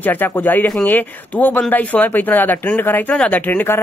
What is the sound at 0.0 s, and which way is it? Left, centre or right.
Speech, left.